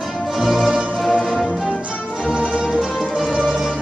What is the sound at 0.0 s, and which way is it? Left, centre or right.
Music, centre.